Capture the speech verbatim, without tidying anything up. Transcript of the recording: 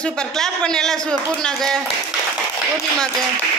Super. Clap பண்ண எல்லாம் சூ பூர்ணாக்கு, பூர்ணிமாக்கு.